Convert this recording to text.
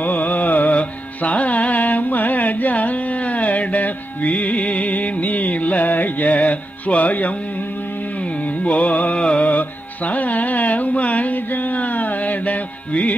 ಸಾಮಜಾಡ ವಿನಿಲಯ ಸ್ವಯಂ ಸಾಮಜಾಡ.